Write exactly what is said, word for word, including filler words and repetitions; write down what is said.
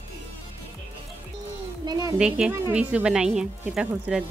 देखिए विशु बनाई है, कितना खूबसूरत।